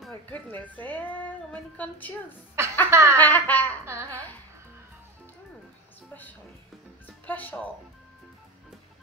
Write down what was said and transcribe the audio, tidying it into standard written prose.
My goodness, umeni confuse. Special. Special.